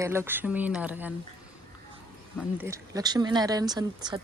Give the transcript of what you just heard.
Laxminarayan मंदिर, लक्ष्मीनारायण.